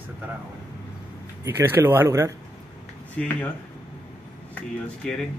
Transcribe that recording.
Tarazona. ¿Y crees que lo vas a lograr? Sí, señor. Si Dios quiere.